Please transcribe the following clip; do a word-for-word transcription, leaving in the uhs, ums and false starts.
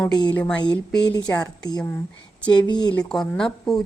മുടിയിൽ മയിൽപ്പീലി ചാർത്തിയും ചെവിയിൽ കൊന്നപ്പൂ.